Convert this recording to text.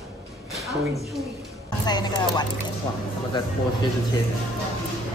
放在那个碗里面。哇，他们在剥茄子切。